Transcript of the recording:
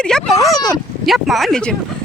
Yapma oğlum. Yapma anneciğim.